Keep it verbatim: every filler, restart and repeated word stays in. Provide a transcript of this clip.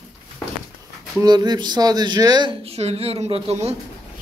Bunların hepsi sadece, söylüyorum rakamı.